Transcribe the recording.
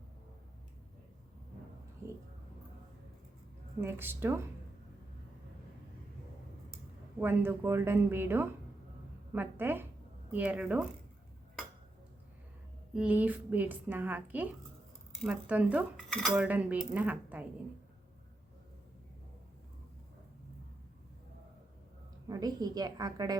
ಹೀಗೆ. ನೆಕ್ಸ್ಟು ಒಂದು ಗೋಲ್ಡನ್ ಬೀಡು ಮತ್ತು ಎರಡು ಲೀಫ್ ಬೀಡ್ಸ್ನ ಹಾಕಿ ಮತ್ತೊಂದು ಗೋಲ್ಡನ್ ಬೀಡನ್ನ ಹಾಕ್ತಾಯಿದ್ದೀನಿ. ನೋಡಿ, ಹೀಗೆ ಆ ಕಡೆ.